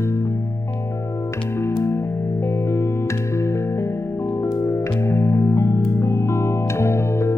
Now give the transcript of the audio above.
(no speech)